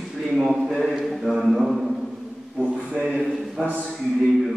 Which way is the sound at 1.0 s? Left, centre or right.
Centre.